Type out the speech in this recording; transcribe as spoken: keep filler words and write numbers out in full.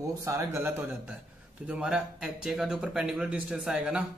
वो सारा गलत हो जाता है। तो जो हमारा एच ए का जो परपेंडिकुलर डिस्टेंस आएगा ना।